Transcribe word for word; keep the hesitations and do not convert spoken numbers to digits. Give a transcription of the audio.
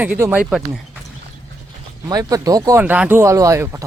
કીધું મહીપતને, મહીપત ધોકો ને રાંઢું વાળો આવ્યો.